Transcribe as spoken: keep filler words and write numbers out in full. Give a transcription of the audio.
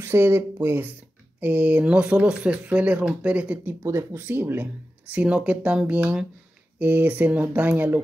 Sucede, pues, eh, no solo se suele romper este tipo de fusible, sino que también eh, se nos daña lo